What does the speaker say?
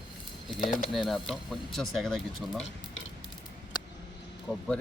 ఇక ఏమిటి నేను అర్థం కొంచెం సెగ తగ్గించుకుందాం. కొబ్బరి.